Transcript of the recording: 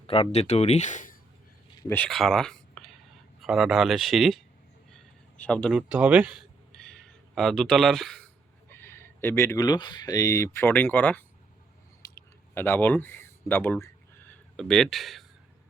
কাঠ দিয়ে তৈরি, বেশ খাড়া খাড়া ঢালের সিঁড়ি, সাবধানে উঠতে হবে। আর দোতলার এই বেডগুলো এই ফ্লোরিং করা, double double bed.